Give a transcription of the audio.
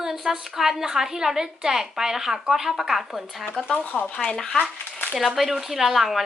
10,000 subscribe นะคะ ที่เราได้แจกไปนะคะ ก็ถ้าประกาศผลช้าก็ต้องขออภัยนะคะ เดี๋ยวเราไปดูทีละรางวัล